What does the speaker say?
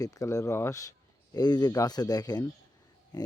শীতকালের রস। এই যে গাছে দেখেন।